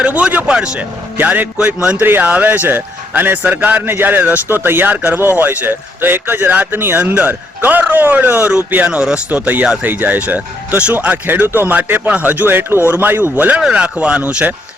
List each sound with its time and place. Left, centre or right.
0.0 s speech: centre
1.1 s a man's voice: right
7.0 s a man's voice: right
11.3 s a man's voice: right
13.6 s speech: centre